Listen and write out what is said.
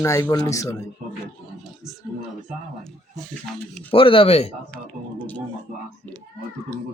নাই বললেই চলে। পড়ে যাবে।